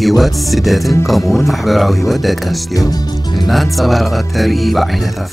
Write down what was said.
ህይወት ስደትን ከምኡውን ማሕበራዊ ህይወት ደቂ ኣንስትዮ እናንጸባረቐት ተርኢ ብዓይነታ።